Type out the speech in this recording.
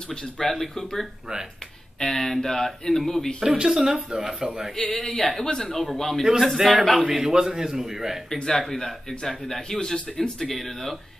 Which is Bradley Cooper. Right. And in the movie, But it was just enough, though, I felt like. Yeah, it wasn't overwhelming. It was their movie. It wasn't his movie, right? Exactly that. Exactly that. He was just the instigator, though.